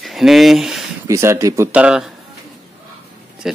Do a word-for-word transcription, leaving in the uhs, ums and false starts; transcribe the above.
Ini bisa diputar.